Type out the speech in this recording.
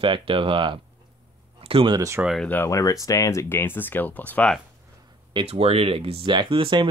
Effect of Kuma the Destroyer, though. Whenever it stands, it gains the skill of +5. It's worded exactly the same.